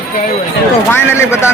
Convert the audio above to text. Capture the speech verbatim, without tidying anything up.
તો ફાઇનલી બધા.